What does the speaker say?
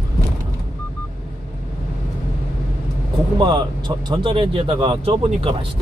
고구마 전자레인지에다가 쪄보니까 맛있더라고요.